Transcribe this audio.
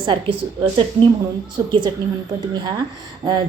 सारखी चटणी म्हणून, सुकी चटणी म्हणून पण तुम्ही हा.